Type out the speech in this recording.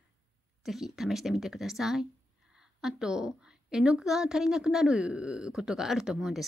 ぜひ試してみてください。あと、絵の具が足りなくなることがあると思うんです。